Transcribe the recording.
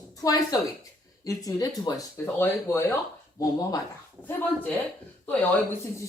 Twice a week. 일주일에 두 번씩. 그래서 어에 뭐예요? 뭐뭐마다. 세 번째, 또 어에 무슨